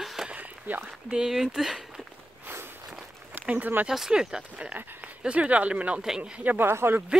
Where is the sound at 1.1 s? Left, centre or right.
Centre.